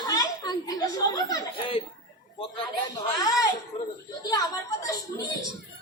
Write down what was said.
ভাই, একটা সমস্যা। আরে ভাই, যদি আমার কথা শুনিস।